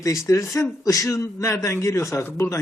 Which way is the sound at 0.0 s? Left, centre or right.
Left.